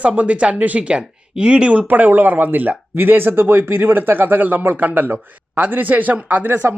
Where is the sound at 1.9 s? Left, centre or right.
Right.